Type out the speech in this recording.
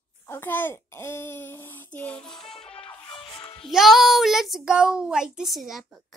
Okay, dude. Yo, let's go. Like, this is epic.